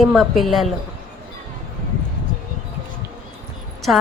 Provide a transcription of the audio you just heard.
మా పిల్లలు.